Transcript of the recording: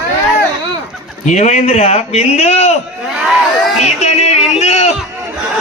ఏమైందిరా? బిందు, నీతోనే విందు.